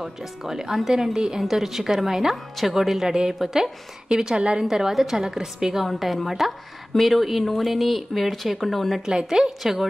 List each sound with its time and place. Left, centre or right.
0.0 s a woman's voice: centre
1.4 s a woman's voice: centre
2.3 s a woman's voice: centre
2.7 s a woman's voice: centre; by 4.6 s right
4.6 s a woman's voice: centre
5.9 s a woman's voice: centre
9.0 s a woman's voice: centre
9.6 s a woman's voice: centre